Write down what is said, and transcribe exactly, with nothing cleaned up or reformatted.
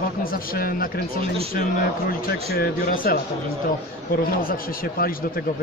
Walką zawsze nakręcony niczym króliczek Duracella, tak bym to porównał, zawsze się palisz do tego.